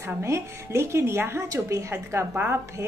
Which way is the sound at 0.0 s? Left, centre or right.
Right.